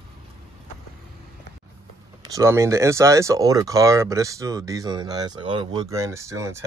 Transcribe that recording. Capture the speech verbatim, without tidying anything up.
So, I mean, the inside, it's an older car, but it's still decently nice. Like, all the wood grain is still intact.